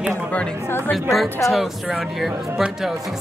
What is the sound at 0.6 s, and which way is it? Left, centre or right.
Speech, left.